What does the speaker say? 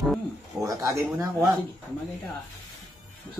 O, tatagay muna ako ha. Sige, tumagay ka.